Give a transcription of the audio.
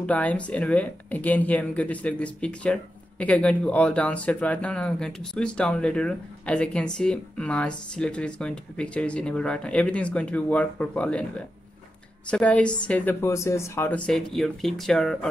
Times. Anyway, again here I'm going to select this picture. Okay, I'm going to be all down set right now. Now I'm going to switch down later. As I can see, my selector is going to be picture is enabled right now. Everything is going to be work properly anyway. So guys, here's the process how to set your picture or